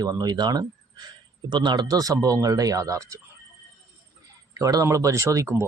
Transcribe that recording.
വന്നു. ഇതാണ് ഇപ്പോൾ നടന്ന സംഭവങ്ങളുടെ യാഥാർത്ഥ്യം. ഇവിടെ നമ്മൾ പരിശോധിക്കുമ്പോൾ.